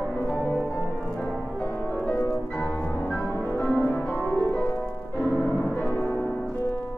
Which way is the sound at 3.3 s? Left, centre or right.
Left.